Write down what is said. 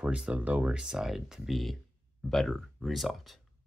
Towards the lower side to be better result.